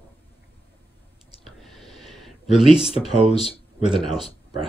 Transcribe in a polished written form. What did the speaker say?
Release the pose with an out breath.